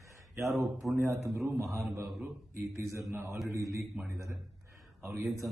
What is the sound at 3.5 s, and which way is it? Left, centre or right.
Speech, right.